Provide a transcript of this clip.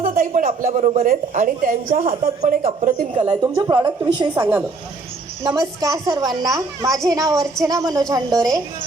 ताई पण आपल्या बरोबर आहेत आणि त्यांच्या हातात पण एक अप्रतिम कला आहे. तुमच्या प्रॉडक्ट विषयी सांगा ना. नमस्कार सर्वांना, माझे नाव अर्चना मनोज हंडोरे.